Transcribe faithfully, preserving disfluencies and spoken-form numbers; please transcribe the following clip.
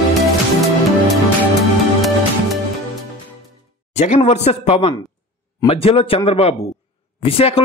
Jagan versus Pawan, మధ్యలో చంద్రబాబు. విశాఖలో.